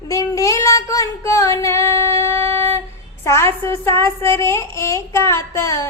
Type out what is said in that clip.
दिंडीला कोण कोण? सासू सासरे एकात.